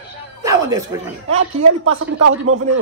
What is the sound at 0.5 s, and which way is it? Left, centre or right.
Speech, centre.